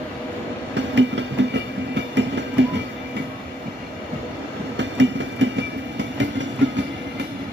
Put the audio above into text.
(no speech)